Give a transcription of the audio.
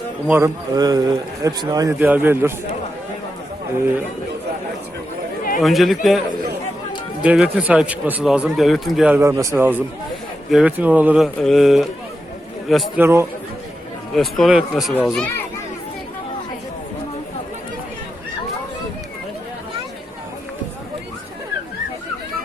Umarım hepsine aynı değer verilir. Öncelikle devletin sahip çıkması lazım. Devletin değer vermesi lazım. Devletin oraları restore etmesi lazım.